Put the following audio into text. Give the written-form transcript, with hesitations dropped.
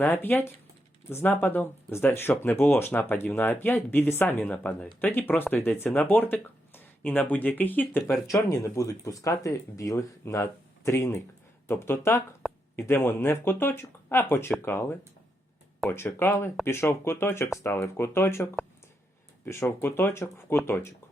На А5 з нападом, щоб не було ж нападів на А5, білі самі нападають. Тоді просто йдеться на бортик, і на будь-який хід тепер чорні не будуть пускати білих на трійник. Тобто так, йдемо не в куточок, а почекали. Почекали, пішов в куточок, стали в куточок, пішов в куточок, в куточок.